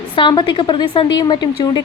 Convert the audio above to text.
സാമ്പത്തിക പ്രതിസന്ധിയും മറ്റും.